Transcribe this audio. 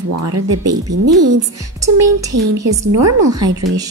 Water the baby needs to maintain his normal hydration.